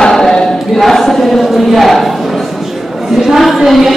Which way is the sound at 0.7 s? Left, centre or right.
Centre.